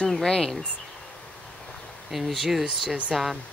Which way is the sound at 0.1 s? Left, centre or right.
Centre.